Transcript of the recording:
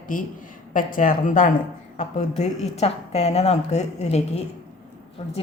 വെച്ചേർന്നതാണ്. അപ്പോൾ ഇത് ഈ ചക്കേനെ നമുക്ക് ഇതിലേക്ക് ഫ്രിഡ്ജിൽ.